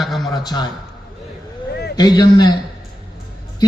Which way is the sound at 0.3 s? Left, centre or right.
Centre.